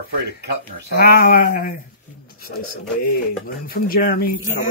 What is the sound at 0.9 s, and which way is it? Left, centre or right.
Speech, left.